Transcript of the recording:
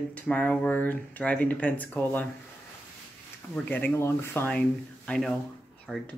Tomorrow we're driving to Pensacola. We're getting along fine. I know, hard to